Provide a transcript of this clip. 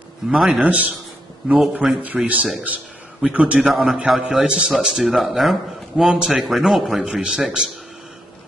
Minus 0.36. We could do that on a calculator, so let's do that now. 1 take away 0.36.